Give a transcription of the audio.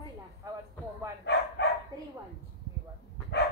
Sila. 4-1. 3-1. 3-1.